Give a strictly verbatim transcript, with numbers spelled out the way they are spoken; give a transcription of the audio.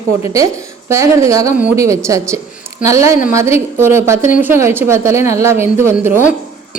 போட்டுட்டு வேகிறதுக்காக மூடி வச்சாச்சு. நல்லா இந்த மாதிரி ஒரு பத்து நிமிஷம் கழித்து பார்த்தாலே நல்லா வெந்து வந்துடும்.